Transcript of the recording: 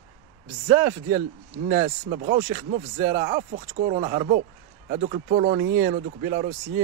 بزاف ديال الناس ما بغاوش يخدموا في الزراعة في وقت كورونا، هربوا هذوك البولونيين ودوك بيلاروسيين.